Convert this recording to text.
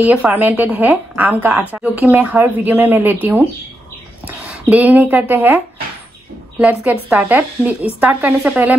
ये फर्मेंटेड है आम का अचार, जो कि मैं हर वीडियो में मैं लेती हूँ। देरी नहीं करते हैं, let's get started. Start करने से पहले।